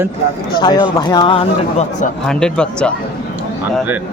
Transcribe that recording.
সায়ল ভাই, 100 বাচ্চা। 100 বাচ্চা। 100।